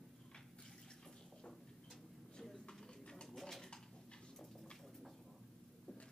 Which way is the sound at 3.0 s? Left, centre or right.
Centre.